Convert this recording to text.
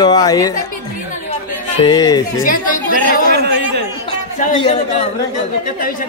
Ahí. Sí, sí. De recuerdo, dice. ¿Sabes qué? Lo que esta bicha